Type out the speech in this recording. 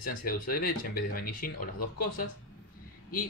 Esencia de dulce de leche en vez de vainillín o las dos cosas. Y